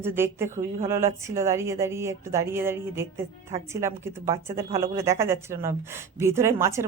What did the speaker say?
কিন্তু দেখতে খুবই ভালো লাগছিল। দাঁড়িয়ে দাঁড়িয়ে একটু দাঁড়িয়ে দাঁড়িয়ে দেখতে থাকছিলাম, কিন্তু বাচ্চাদের ভালো করে দেখা যাচ্ছিল না। ভিতরে মাছের।